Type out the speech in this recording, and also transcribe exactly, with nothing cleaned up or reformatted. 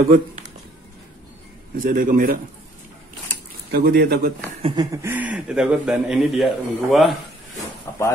Takut. Masih ada kamera. Takut dia, takut. Dia takut. Dan ini dia temen gua. Apa?